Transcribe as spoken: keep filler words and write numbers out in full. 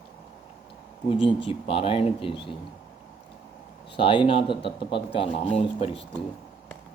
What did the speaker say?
పూజించి పారాయణ చేసి సాయినాథ దత్తపదక నామం స్మరిస్తూ.